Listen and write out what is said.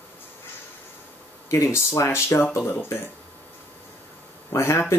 Getting slashed up a little bit. What happened?